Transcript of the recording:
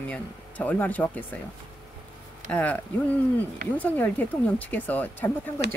저 얼마나 좋았겠어요. 윤석열 대통령 측에서 잘못한 거죠.